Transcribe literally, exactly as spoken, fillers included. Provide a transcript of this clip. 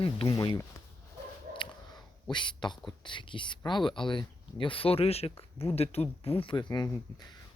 Думаю. Ось так от якісь справи, але якщо рижик буде тут був би, м,